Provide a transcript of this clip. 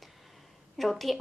Zaum thib